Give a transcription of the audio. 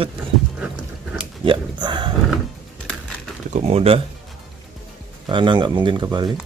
Ya, cukup mudah karena nggak mungkin kebalik.